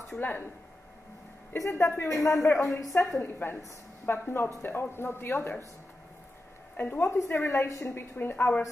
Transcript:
To learn? Is it that we remember only certain events, but not the others? And what is the relation between our